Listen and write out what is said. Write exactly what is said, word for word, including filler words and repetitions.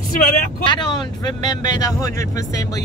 I don't remember it a hundred percent, but.